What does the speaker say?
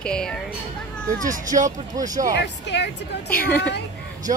Scared. Then just jump and push off. You're scared to go too high?